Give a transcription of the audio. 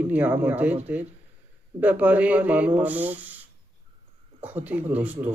নিয়ামতের ব্যাপারে মানুষ ক্ষতিগ্রস্ত।